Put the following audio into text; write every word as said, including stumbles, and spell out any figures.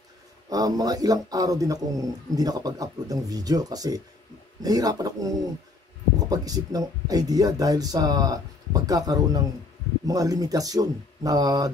Uh, mga ilang araw din akong hindi nakapag-upload ng video kasi nahirapan akong makapag-isip ng idea dahil sa pagkakaroon ng mga limitasyon na.